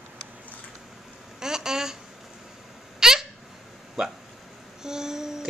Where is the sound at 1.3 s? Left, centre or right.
Centre.